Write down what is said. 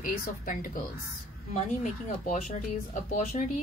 Ace of Pentacles. Money making opportunities. Opportunity.